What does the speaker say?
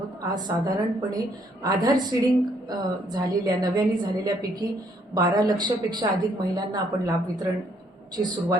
आज साधारणपणे आधार सीडिंग झालेल्या, नव्याने झालेल्यापैकी 12 लक्षपेक्षा अधिक महिलांना आपण लाभ वितरणची सुरुवात.